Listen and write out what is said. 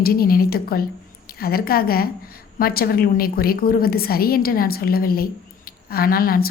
என்று நீ நினைத்துக்கொள். அதற்காக மற்றவர்கள் உன்னை குறை கூறுவது சரி என்று நான் சொல்லவில்லை. ஆனால் நான்.